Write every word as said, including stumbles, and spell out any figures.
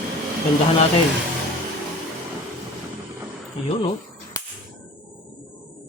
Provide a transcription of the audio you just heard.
Gandahan natin. Yun, oh.